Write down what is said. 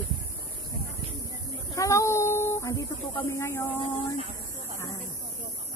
Hello! Andito po kami ngayon.